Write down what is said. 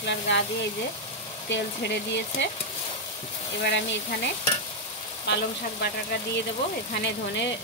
মশলার গা দিয়ে এই যে তেল ছেড়ে দিয়েছে। এবার আমি এখানে পালং শাক বাটাটা দিয়ে দেবো। এখানে ধনে